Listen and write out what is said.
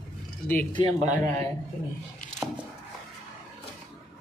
देखते हैं बाहर आया कि नहीं।